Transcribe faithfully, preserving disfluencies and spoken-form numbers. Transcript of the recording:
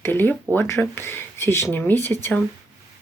Вчителів, отже, січня місяця.